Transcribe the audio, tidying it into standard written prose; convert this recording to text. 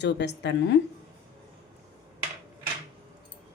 చూపిస్తాను.